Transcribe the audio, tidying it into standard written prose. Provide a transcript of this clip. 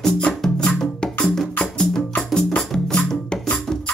(no speech)